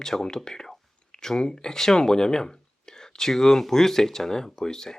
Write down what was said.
재검토 필요. 핵심은 뭐냐면 지금 보유세 있잖아요. 보유세.